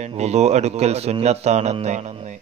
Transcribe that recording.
വുളൂ എടുക്കൽ സുന്നത്താണെന്ന്.